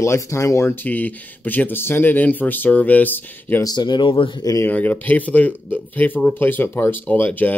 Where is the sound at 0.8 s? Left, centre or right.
Left.